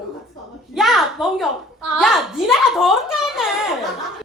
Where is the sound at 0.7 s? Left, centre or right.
Centre.